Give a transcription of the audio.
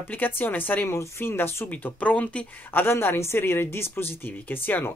Applicazione saremo fin da subito pronti ad andare a inserire dispositivi che siano